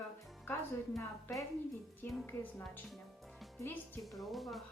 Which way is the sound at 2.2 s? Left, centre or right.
Left.